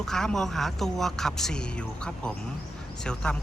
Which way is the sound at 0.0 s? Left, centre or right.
Centre.